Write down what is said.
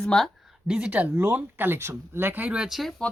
Digital loan collection লেখাই রয়েছে।